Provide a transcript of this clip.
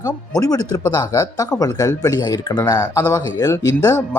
முடிவெடுத்திருப்பதாக தகவல்கள் வெளியாகியிருக்கின்றன. அந்த வகையில் இந்த